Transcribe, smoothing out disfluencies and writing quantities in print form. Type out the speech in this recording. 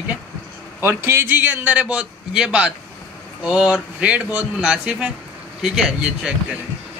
ठीक है, और केजी के अंदर है बहुत ये बात, और रेट बहुत मुनासिब है, ठीक है। ये चेक करें।